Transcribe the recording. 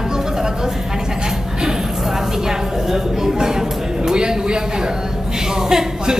Anggur pun tak bagus, manis sangat. So ambil yang buah yang Durian, durian ke tak? Oh.